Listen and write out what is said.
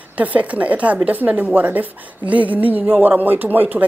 Te fekk na état bi def na li mu war a def. Léegi nit ñi ñoo war a moytu moytu rek.